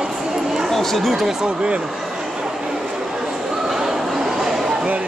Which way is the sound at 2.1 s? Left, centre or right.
Centre.